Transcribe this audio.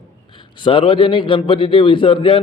सार्वजनिक गणपतीचे विसर्जन.